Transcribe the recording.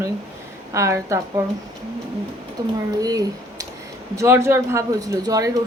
আর তারপর তোমার এই জ্বর জ্বর ভাব হয়েছিল, জ্বরের।